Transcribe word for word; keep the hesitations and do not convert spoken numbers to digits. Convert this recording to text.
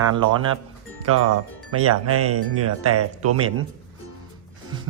านร้อนนะครับ ก็ไม่อยากให้เหงื่อแตกตัวเหม็น